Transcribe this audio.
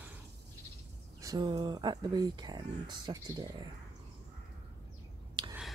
So at the weekend, Saturday,